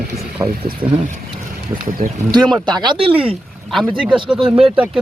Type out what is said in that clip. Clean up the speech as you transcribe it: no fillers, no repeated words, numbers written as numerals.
কিছু খাই দোস্ত, হ্যাঁ দোস্ত দেখ। তুই আমার টাকা দিলি, আমি জিজ্ঞেস করতে মেয়েটাকে।